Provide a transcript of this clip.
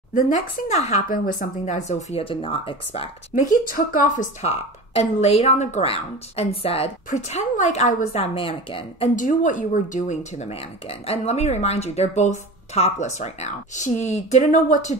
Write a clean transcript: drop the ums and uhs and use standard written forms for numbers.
The next thing that happened was something that Zofia did not expect. Mickey took off his top and laid on the ground and said, pretend like I was that mannequin and do what you were doing to the mannequin. And let me remind you, they're both topless right now. She didn't know what to